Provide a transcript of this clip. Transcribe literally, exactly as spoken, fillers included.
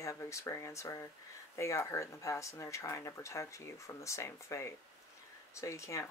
Have experience where they got hurt in the past and they're trying to protect you from the same fate. So you can't